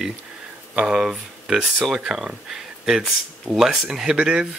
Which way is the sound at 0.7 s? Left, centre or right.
Centre.